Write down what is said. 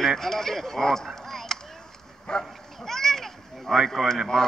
Oot. Aikoinen.